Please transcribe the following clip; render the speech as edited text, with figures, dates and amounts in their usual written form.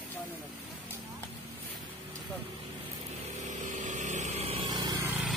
Mana?